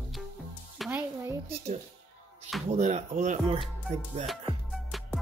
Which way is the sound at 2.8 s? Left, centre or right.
Right.